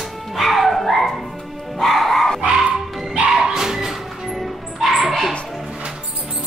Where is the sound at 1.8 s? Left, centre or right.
Centre.